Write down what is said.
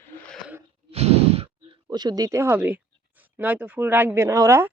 ওষুধ দিতে হবে, নয়তো ফুল রাখবে না ওরা।